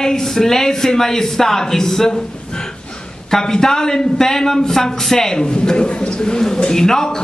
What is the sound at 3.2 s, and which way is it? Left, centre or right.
Speech, centre.